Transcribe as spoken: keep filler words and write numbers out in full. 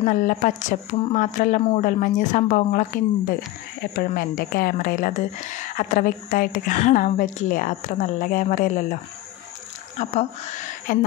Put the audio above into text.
നല്ല പച്ചപ്പും മാത്രമല്ല മൂടൽമഞ്ഞ് സംഭവങ്ങളൊക്കെ ഉണ്ട്. എപ്പോഴും എന്റെ ക്യാമറയിലത് അത്ര വ്യക്തമായിട്ട് കാണാൻ പറ്റില്ല, അത്ര നല്ല ക്യാമറയല്ലല്ലോ. അപ്പോൾ.